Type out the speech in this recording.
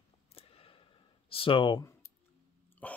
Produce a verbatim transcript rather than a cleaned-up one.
So